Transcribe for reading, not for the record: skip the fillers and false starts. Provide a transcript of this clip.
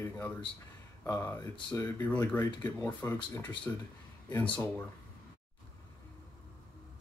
Others. It'd be really great to get more folks interested in solar.